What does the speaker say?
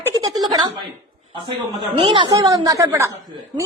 ಕಿತ್ತೆತ್ತಿಲ್ಲ ಕಣ. ನೀನ್ ಅಸಹ್ಯವಾಗಿ ಮಾತಾಡ್ಬೇಡ.